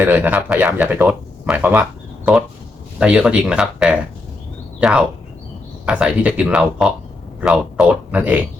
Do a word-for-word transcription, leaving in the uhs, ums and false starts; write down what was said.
เลยนะครับ พยายามอย่าไปโต๊ดหมายความว่าโต๊ดได้เยอะก็จริงนะครับ แต่ เจ้า อาศัยที่จะกินเราเพราะเราโต๊ดนั่นเอง